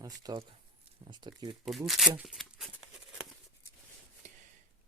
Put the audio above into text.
Ось так. Ось такі від подушки.